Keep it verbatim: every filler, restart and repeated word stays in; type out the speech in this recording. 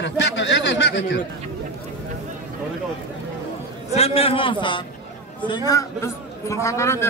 Bu yoqqa, E'zoz, bu yoqqa kel. Sen mehmonsan. Senga biz Surxondaryo.